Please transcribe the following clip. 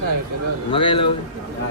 મગાઈ લઉં.